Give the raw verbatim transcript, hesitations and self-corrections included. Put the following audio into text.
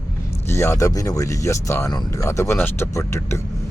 ഈ അദബിന് വലിയ സ്ഥാനമുണ്ട്. അദബ് നഷ്ടപ്പെട്ടിട്ട്.